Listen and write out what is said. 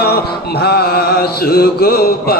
म्हासुगु।